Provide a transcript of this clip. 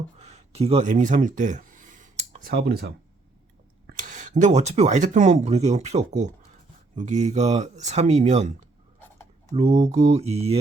D가 m이 3일 때 4분의 3. 근데 어차피 y좌표만 보니까 이건 필요 없고, 여기가 3이면 로그 2의